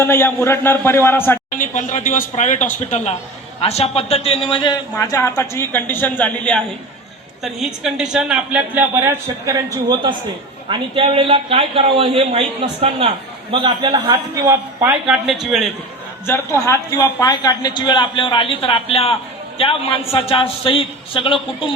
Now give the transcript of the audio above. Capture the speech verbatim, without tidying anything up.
या मुरडनार परिवारासाठी आणि पंधरा दिवस प्रायव्हेट हॉस्पिटलला अशा पद्धतीने म्हणजे माझ्या हाताची ही कंडिशन झालेली आहे. तर हीच कंडिशन आपल्यातल्या बऱ्याच शेतकऱ्यांची होत असते आणि त्यावेळेला काय करावं हे माहीत नसताना मग आपल्याला हात किंवा पाय काढण्याची वेळ येते. जर तो हात किंवा पाय काढण्याची वेळ आपल्यावर आली तर आपल्या त्या माणसाच्या सहित सगळं कुटुंब.